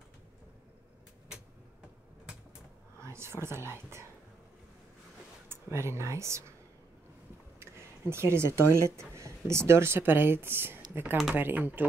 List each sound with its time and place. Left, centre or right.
3.0 s speech: right
5.5 s speech: right
7.6 s speech: right